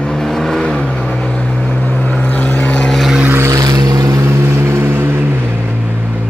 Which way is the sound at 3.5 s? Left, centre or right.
Right.